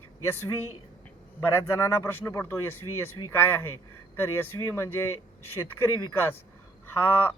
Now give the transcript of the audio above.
SV, बऱ्याच जणांना प्रश्न पडतो, SV काय आहे? तर SV म्हणजे शेतकरी विकास हा.